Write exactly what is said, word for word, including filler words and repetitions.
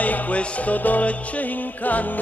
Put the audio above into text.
Questo dolce incanto.